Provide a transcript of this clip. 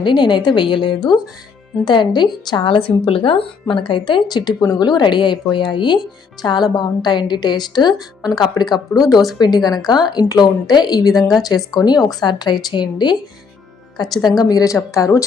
నేనైతే వెయ్యలేదు. అంతే అండి, చాలా సింపుల్గా మనకైతే చిట్టి పునుగులు రెడీ అయిపోయాయి. చాలా బాగుంటాయండి టేస్ట్. మనకు అప్పటికప్పుడు దోసపిండి కనుక ఇంట్లో ఉంటే ఈ విధంగా చేసుకొని ఒకసారి ట్రై చేయండి. ఖచ్చితంగా మీరే చెప్తారు.